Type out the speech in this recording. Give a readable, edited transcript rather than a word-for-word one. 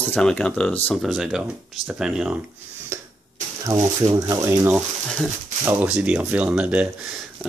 Most of the time I count those, sometimes I don't, just depending on how I'm feeling, how anal, how OCD I'm feeling that day.